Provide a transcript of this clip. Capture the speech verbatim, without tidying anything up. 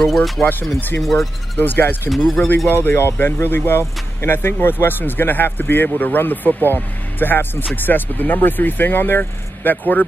Work, watch them in teamwork. Those guys can move really well. They all bend really well. And I think Northwestern's gonna have to be able to run the football to have some success. But the number three thing on there, that quarterback.